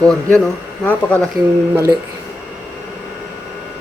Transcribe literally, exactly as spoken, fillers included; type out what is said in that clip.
Yan oh, napakalaking mali.